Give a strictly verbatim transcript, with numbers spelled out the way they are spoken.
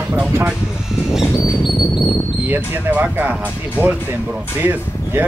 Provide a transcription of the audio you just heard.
Compra un macho y él tiene vacas así, Holstein, Broncis,